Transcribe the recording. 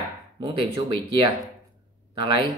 Muốn tìm số bị chia, ta lấy.